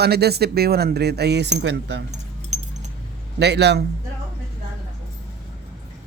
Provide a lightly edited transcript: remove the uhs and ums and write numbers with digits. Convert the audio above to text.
Ano din step B 100 ay 50. Dahil lang. Dara oh, may tindahan na ako.